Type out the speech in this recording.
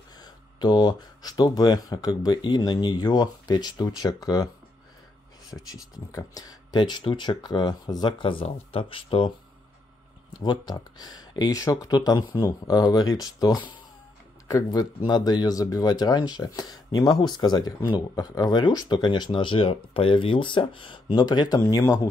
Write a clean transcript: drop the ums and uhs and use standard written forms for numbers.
То чтобы как бы и на нее 5 штучек, все чистенько, 5 штучек заказал. Так что вот так. И еще кто там, ну, говорит, что как бы надо ее забивать раньше. Не могу сказать, ну, говорю, что, конечно, жир появился, но при этом не могу.